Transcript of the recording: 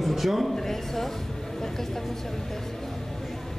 Construcción. Pesos, ¿por qué estamos en pesos?